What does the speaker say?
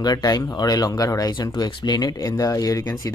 Time or a longer horizon to explain it. In the here you can see.